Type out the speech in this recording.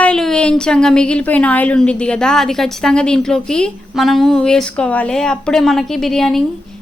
Oil వేయించంగా మిగిలిపోయిన oil ఉండిద్ది కదా, అది ఖచ్చితంగా దీంట్లోకి మనము వేసుకోవాలి. అప్పుడే మనకి బిర్యానీ.